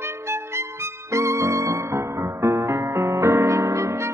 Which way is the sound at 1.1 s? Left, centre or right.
Right.